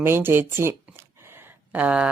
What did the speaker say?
അമ്മയും ചേച്ചിയും.